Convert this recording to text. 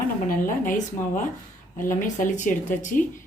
நம்ம நல்லா நைஸ் மாவாக எல்லாமே சலிச்சு எடுத்தாச்சு.